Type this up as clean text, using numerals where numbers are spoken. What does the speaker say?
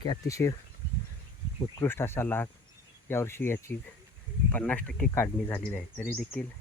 की अतिशय उत्कृष्ट असा लाग यावर्षी याची 50% काढणी झालेली आहे, तरी देखील.